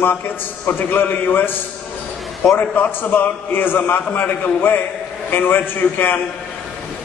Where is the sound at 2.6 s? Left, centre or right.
Left.